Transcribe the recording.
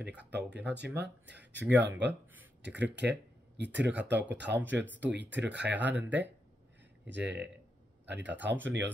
갔다 오긴 하지만 중요한 건 이제 그렇게 이틀을 갔다 왔고 다음 주에도 또 이틀을 가야 하는데 이제 아니다. 다음 주는.